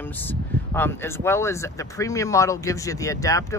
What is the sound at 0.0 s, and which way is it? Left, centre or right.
Speech, centre.